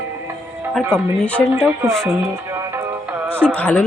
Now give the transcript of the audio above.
আর কম্বিনেশনটাও খুব সুন্দর, কি ভালো।